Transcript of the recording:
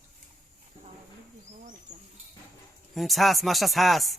শ্বাস মাছটা শ্বাস।